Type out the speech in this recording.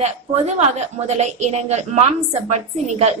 பொதுவாக முதலை இனங்கள் மாமிச பட்சினிகள்.